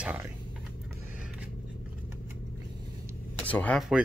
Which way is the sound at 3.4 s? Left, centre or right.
Centre.